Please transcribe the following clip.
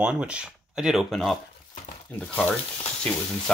One, which I did open up in the card to see what was inside.